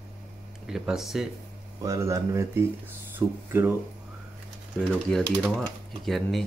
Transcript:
ඊට පස්සේ ඔයාලා දන්නවා ඇති සුක්කරෝ වෙලෝ කියලා තියෙනවා. ඒ කියන්නේ.